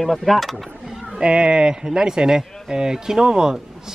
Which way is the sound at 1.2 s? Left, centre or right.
Right.